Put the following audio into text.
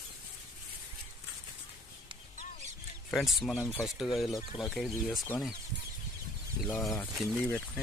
Friends, మనం ఫస్ట్గా ఇలా బకెట్ చేసుకొని ఇలా కిందికి పెట్టుకుని.